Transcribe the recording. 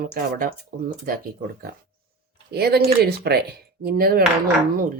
നമുക്ക് അവിടെ ഒന്ന് ഇതാക്കി കൊടുക്കാം. ഏതെങ്കിലും ഒരു സ്പ്രേ, ഇന്നത് വേണമെന്നൊന്നുമില്ല.